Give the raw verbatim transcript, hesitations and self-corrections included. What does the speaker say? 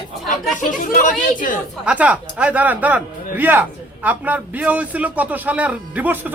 ঝগড়া থেকে শুরু হয়েই ডিভোর্স হয়। আচ্ছা, এই দাঁড়ান দাঁড়ান। রিয়া, আপনার বিয়ে হয়েছিল কত সালে আর ডিভোর্স?